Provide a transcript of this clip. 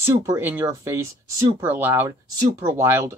Super in your face, super loud, super wild,